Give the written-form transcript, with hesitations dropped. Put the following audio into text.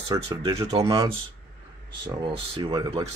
Sorts of digital modes. So we'll see what it looks